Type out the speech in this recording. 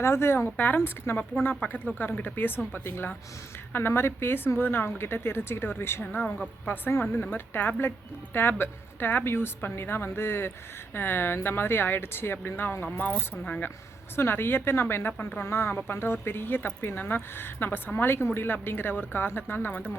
அதாவது அவங்க பேரண்ட்ஸ் கிட்ட நம்ம போனால் பக்கத்தில் உட்காரவங்கிட்ட பேசுவோம் பார்த்தீங்களா, அந்த மாதிரி பேசும்போது நான் அவங்கக்கிட்ட தெரிஞ்சுக்கிட்ட ஒரு விஷயம்னா, அவங்க பசங்க வந்து இந்த மாதிரி டேப் யூஸ் பண்ணி தான் வந்து இந்த மாதிரி ஆயிடுச்சு அப்படின்னு தான் அவங்க அம்மாவும் சொன்னாங்க. ஸோ நிறைய பேர் நம்ம என்ன பண்ணுறோன்னா, நம்ம பண்ணுற ஒரு பெரிய தப்பு என்னென்னா, நம்ம சமாளிக்க முடியல அப்படிங்கிற ஒரு காரணத்தினால நான் வந்து.